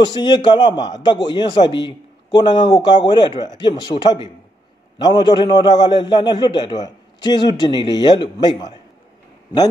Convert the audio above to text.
စစ်ရေးကာလမှာအသက်ကိုအရင်ဆိုင်ပြီးကိုနိုင်ငံကိုကာကွယ်တဲ့အတွက်အပြစ်မဆိုထိုက်ပေဘူး။နောင်တော်ကျော်ထင်တော်တာကလည်းလှန်နဲ့လွတ်တဲ့အတွက်ကျေးဇူးတင်နေလေရဲ့လို့မိန့်ပါတယ်။